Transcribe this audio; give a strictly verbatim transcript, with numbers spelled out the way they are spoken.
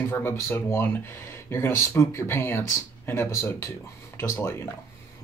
From episode one, you're gonna spook your pants in episode two, just to let you know.